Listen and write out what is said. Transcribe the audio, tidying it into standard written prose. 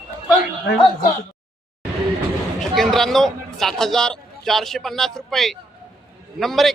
शेतकरी मित्रांनो, 7450 रुपये, नंबर 1.